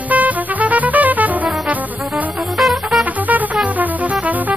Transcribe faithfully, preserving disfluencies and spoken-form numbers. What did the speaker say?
(no speech)